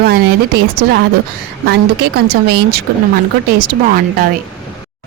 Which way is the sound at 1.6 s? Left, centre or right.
Right.